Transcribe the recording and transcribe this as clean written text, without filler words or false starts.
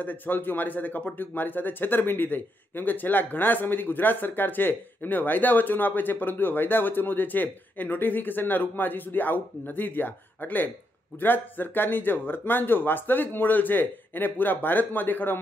સાથે છલ થયો, મારી સાથે કપટ થયું, મારી સાથે છેતરપિંડી થઈ. કેમ કે છેલ્લા ઘણા સમયથી ગુજરાત સરકાર છે એમને વાયદા વચનો આપે છે, પરંતુ એ વાયદા વચનો જે છે એ નોટિફિકેશનના રૂપમાં હજી સુધી આઉટ નથી થયા. એટલે ગુજરાત સરકારની જે વર્તમાન જો વાસ્તવિક મોડલ છે એને પૂરા ભારતમાં દેખાડવા.